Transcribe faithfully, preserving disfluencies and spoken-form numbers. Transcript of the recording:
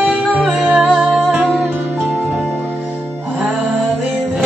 Hallelujah.